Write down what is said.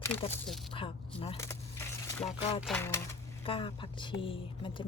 ที่จะปลูกผักนะ แล้วก็จะกล้าผักชีมันจะ